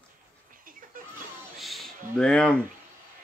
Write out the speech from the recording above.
Damn.